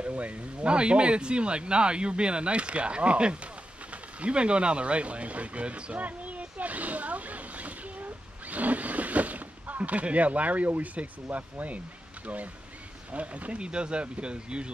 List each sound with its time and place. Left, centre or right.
0.0 s speech: right
0.7 s speech: right
5.9 s a sound: right
8.5 s speech: right
13.1 s speech: right